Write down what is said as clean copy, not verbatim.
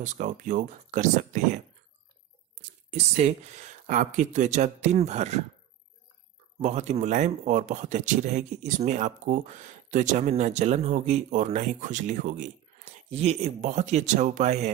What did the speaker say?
उसका उपयोग कर सकते हैं। इससे आपकी त्वचा दिन भर बहुत ही मुलायम और बहुत अच्छी रहेगी। इसमें आपको त्वचा में ना जलन होगी और ना ही खुजली होगी। ये एक बहुत ही अच्छा उपाय है।